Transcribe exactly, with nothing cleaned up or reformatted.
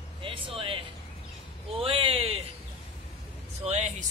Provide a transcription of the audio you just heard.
Eso es. Uy. Eso es.